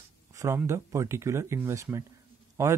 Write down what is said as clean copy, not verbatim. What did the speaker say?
from the particular investment, or